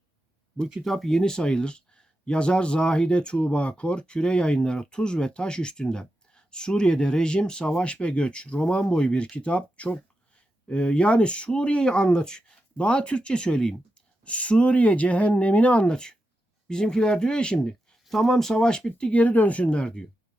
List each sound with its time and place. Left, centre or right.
0.8 s speech: centre
1.1 s speech: centre
14.3 s speech: left
15.9 s speech: centre
18.0 s speech: centre
19.1 s speech: left